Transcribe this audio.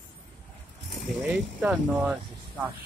Eita, nós,